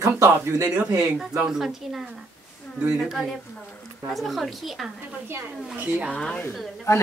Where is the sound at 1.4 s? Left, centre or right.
Centre.